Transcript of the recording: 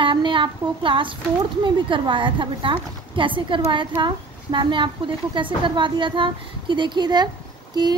Ma'am ने आपको class fourth में भी करवाया था बेटा। कैसे करवाया था मैम ने आपको, देखो कैसे करवा दिया था कि देखिए इधर कि।